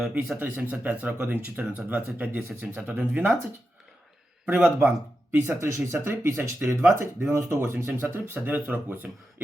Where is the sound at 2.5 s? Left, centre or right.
Centre.